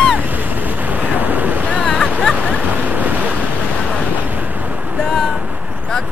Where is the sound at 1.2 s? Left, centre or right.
Right.